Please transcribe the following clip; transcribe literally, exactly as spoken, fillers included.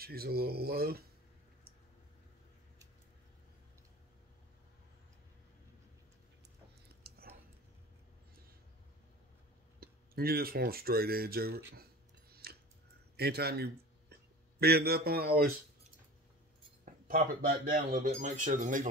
She's a little low. You just want a straight edge over it. Anytime you bend up on it, always pop it back down a little bit, make sure the needle